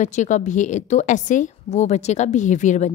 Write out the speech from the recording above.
बच्चे का तो ऐसे वो बच्चे का बिहेवियर बन।